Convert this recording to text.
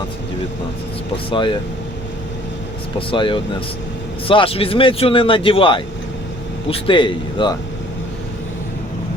19. Спасає. Спасає одне. Саш, візьми цю, не надівай. Пусти її, да.